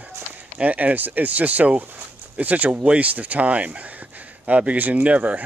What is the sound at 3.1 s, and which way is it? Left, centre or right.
Speech, right.